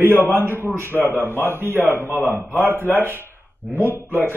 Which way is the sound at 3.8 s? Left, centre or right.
Right.